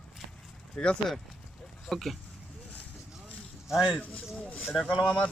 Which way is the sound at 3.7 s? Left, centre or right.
Centre.